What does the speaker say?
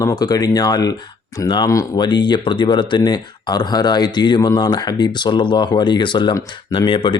നമുക്ക് കഴിഞ്ഞാൽ നാം വലിയ പ്രതിഫലത്തിന് അർഹരായി തീരുമെന്നാണ് ഹബീബ് സല്ലല്ലാഹു അലൈഹി വസല്ലം നമ്മെ.